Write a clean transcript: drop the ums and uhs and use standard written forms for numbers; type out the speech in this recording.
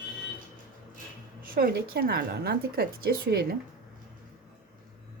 Şöyle kenarlarına dikkatlice sürelim.